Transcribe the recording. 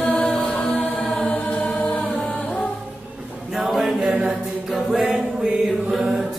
Now and then I think of when we were.